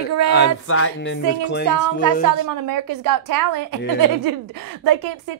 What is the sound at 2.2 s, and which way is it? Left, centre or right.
A woman's voice, right.